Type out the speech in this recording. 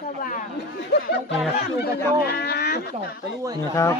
นี่ครับ